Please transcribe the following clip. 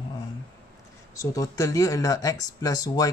So total dia adalah X plus Y.